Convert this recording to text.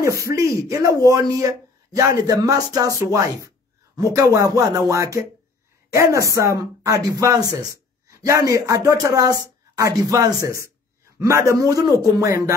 Flea, ĩla woonie, yani the master's wife, mũka wa bwana wake, ena some advances, yani adulterous advances. Madam ũyũ nũkũmwenda.